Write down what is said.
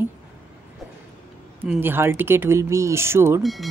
The hall ticket will be issued.